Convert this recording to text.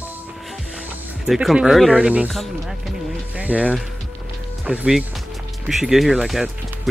They come earlier than us. Coming back anyways, right? Yeah, because we should get here like at.